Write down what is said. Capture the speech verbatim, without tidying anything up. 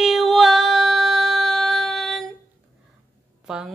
Iwan.